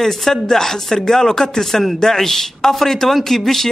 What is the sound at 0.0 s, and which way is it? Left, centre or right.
Speech, centre.